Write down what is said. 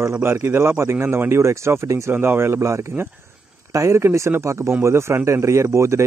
அவைலபிளாக இருக்குது. இதெல்லாம் பார்த்தீங்கன்னா இந்த வண்டியோட எக்ஸ்ட்ரா ஃபிட்டிங்ஸில் வந்து அவைலபிளாக இருக்குங்க. டயர் கண்டிஷன் பார்க்க போகும்போது front and rear both.